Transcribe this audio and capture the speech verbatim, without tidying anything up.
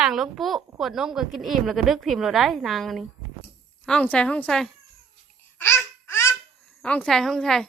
อ่างลงปุ๊ขวดนมก็กินอิ่มแล้วก็ดึกถิ่มเราได้นางอันนี้ ห้องใส่ห้องใส่ ห้องใส่ห้องใส่